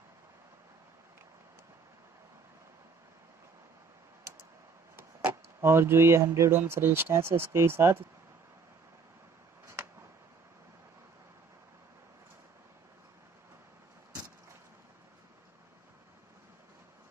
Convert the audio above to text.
और जो ये 100 ओम्स रेजिस्टेंस है इसके ही साथ।